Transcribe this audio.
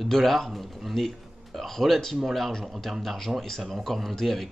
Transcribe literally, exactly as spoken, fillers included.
dollars. Donc on est relativement large en termes d'argent et ça va encore monter avec.